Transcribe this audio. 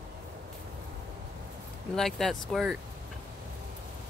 You like that squirt?